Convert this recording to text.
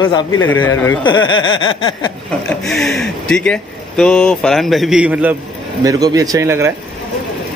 बस आप भी लग रहे हो यार मेरे को। ठीक है, तो फरहान भाई भी मतलब मेरे को भी अच्छा नहीं लग रहा है।